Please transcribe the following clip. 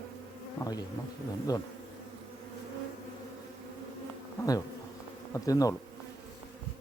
നോക്കി നോക്കി, ഇതുണ്ട്, അതേ ഉള്ളൂ, അത് തിന്നോളൂ.